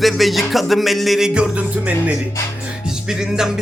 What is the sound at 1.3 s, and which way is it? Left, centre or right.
Speech, centre.